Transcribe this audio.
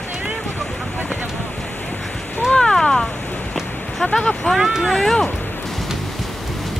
우와, 바다가 바로 보여요.